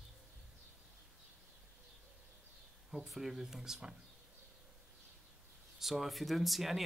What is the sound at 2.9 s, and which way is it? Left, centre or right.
Speech, centre.